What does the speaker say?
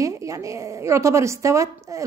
يعني يعتبر استوت.